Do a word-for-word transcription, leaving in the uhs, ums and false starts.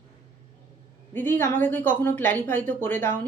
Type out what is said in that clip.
দিদি, আমাকে কি কখনো ক্ল্যারিফাই তো করে দাওনি।